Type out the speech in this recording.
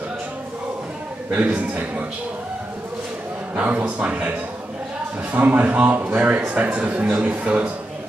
Touch. Really doesn't take much. Now I've lost my head, and I found my heart, but where I expected a familiar thud.